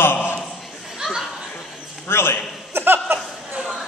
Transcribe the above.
Really.